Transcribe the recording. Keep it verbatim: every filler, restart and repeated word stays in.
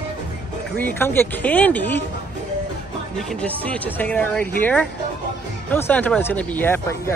Where you come get candy. You can just see it just hanging out right here. No sign to what it's gonna be yet, but you got